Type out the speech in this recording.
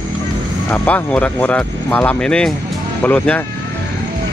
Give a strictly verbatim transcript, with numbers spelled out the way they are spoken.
Apa ngurek-ngurek malam ini belutnya.